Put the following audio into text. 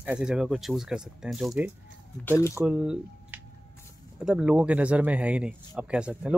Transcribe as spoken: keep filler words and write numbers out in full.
ऐसी जगह को चूज़ कर सकते हैं जो कि बिल्कुल मतलब लोगों के नज़र में है ही नहीं, आप कह सकते हैं।